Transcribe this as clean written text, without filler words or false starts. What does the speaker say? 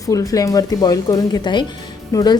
फुल फ्लेमवरती boil करून घेत आहे. नूडल्स.